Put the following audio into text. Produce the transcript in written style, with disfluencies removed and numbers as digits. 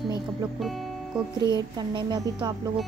Makeup look को create करने में। अभी तो आप लोगों।